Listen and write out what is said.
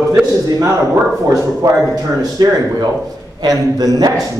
If this is the amount of workforce required to turn a steering wheel, and the next